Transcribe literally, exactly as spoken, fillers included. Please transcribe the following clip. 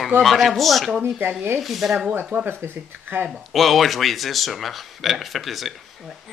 Bravo à ton italien, puis bravo à toi parce que c'est très bon. Ouais, ouais, je vais y dire sûrement. Ben, ça fait plaisir. Ouais.